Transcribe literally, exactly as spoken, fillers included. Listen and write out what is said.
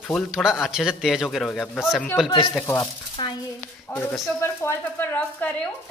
फूल थोड़ा अच्छे से तेज होकर रहेगा। अपना सैंपल पीस देखो आप। हाँ ये, और उसके ऊपर फॉइल पेपर रब कर रही हूँ।